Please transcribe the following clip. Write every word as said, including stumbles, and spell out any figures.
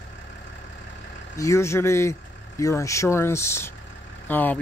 Usually your insurance, uh,